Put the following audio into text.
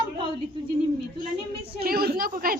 पावली तुझी निम्मी, तुला निम्मीच. ठेवूच नको काय.